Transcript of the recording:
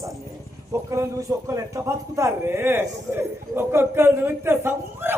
ఒక్కరిని చూసి ఒక్కరు ఎట్లా బతుకుతారు రే? ఒక్కొక్కరు చూస్తే సంబరం.